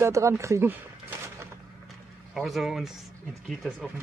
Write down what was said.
Da dran kriegen. Außer uns entgeht das auf dem